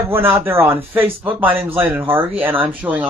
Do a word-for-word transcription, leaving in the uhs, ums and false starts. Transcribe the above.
Everyone out there on Facebook, my name is Landon Harvey, and I'm showing off.